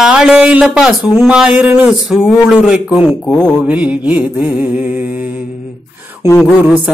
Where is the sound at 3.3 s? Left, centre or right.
Centre.